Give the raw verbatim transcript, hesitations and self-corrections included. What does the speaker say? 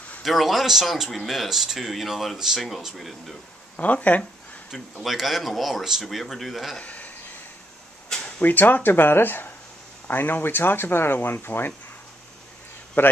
There were a lot of songs we missed, too. You know, a lot of the singles we didn't do. Okay. Did, like I Am the Walrus, did we ever do that? We talked about it. I know we talked about it at one point. But I